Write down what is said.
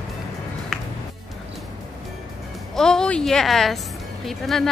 Oh yes! Kita na.